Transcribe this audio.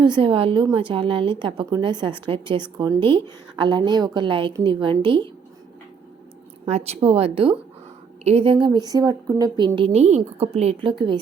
చూసేవాళ్ళు మా ఛానల్ని తప్పకుండా సబ్స్క్రైబ్ చేసుకోండి. అలానే ఒక లైక్ని ఇవ్వండి, మర్చిపోవద్దు. ఈ విధంగా మిక్సీ పట్టుకున్న పిండిని ఇంకొక ప్లేట్లోకి.